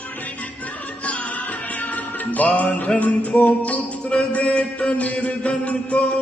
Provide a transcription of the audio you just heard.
बांझन को पुत्र देत निर्धन को।